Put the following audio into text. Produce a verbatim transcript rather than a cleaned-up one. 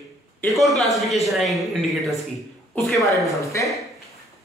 एक और क्लासिफिकेशन है इंडिकेटर्स की, उसके बारे में समझते हैं।